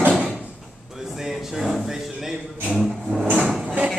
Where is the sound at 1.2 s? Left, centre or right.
Centre.